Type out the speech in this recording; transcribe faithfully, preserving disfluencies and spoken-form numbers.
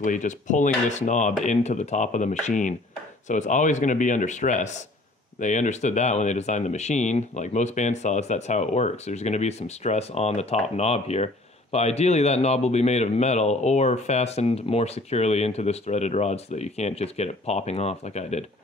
Just pulling this knob into the top of the machine. So it's always gonna be under stress. They understood that when they designed the machine. Like most bandsaws, that's how it works. There's gonna be some stress on the top knob here. But ideally that knob will be made of metal or fastened more securely into this threaded rod so that you can't just get it popping off like I did.